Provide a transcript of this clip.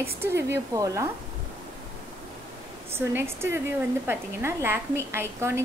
Next review போகலாம். So next review வந்து பார்த்தீங்கன்னா லாக்மே ஐகானிக்.